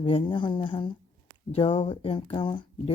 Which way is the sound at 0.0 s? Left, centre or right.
Centre.